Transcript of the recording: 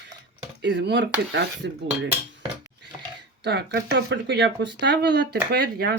Із моркви та цибулі. Так, картопельку я поставила, тепер я